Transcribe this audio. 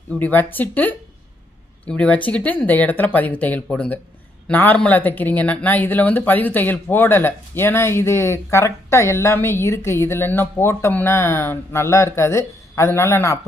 இப்படி வச்சுக்கிட்டு இந்த இடத்துல பதிவு தையல் போடுங்க. நார்மலாக தைக்கிறீங்கன்னா நான் இதில் வந்து பதிவு தையல் போடலை, ஏன்னா இது கரெக்டாக எல்லாமே இருக்குது. இதில் இன்னும் போட்டோம்னா நல்லா இருக்காது. அதனால நான்.